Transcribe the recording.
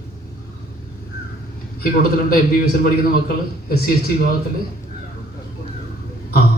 ഈ കൂട്ടത്തിലുണ്ട് MBBS പഠിക്കുന്ന മക്കൾ SC ST വിഭാഗത്തിൽ. ആ.